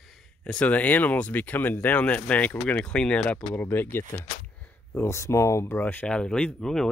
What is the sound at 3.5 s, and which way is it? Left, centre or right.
Speech, left.